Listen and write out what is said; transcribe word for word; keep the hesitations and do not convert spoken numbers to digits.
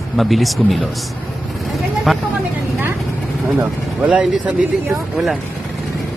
Mabilis kumilos. Ganyan din po kami kanina. Ano? Wala, hindi sa meeting. Wala.